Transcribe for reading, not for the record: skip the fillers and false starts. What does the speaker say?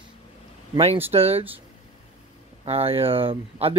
Main studs. I do.